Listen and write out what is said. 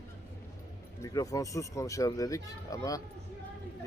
Mikrofonsuz konuşalım dedik ama.